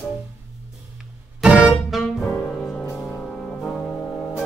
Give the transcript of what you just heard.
(no speech)